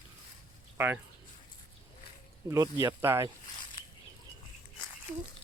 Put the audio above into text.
ไป รถเหยียบตาย